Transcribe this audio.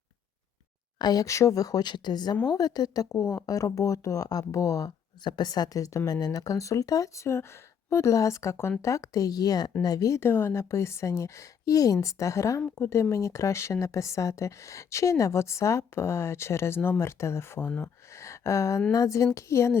А якщо ви хочете замовити таку роботу або записатись до мене на консультацію, будь ласка, контакти є на відео написані, є інстаграм, куди мені краще написати, чи на WhatsApp через номер телефону. На дзвінки я не